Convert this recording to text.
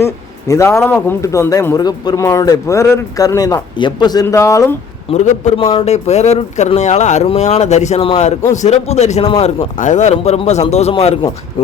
நிதானமாக கும்பிட்டுட்டு வந்தேன். முருகப்பெருமானுடைய பேரருட்கருணை தான். எப்போ சென்றாலும் முருகப்பெருமானுடைய பேரருட்கருணையால் அருமையான தரிசனமாக இருக்கும், சிறப்பு தரிசனமாக இருக்கும். அதுதான் ரொம்ப ரொம்ப சந்தோஷமாக இருக்கும்.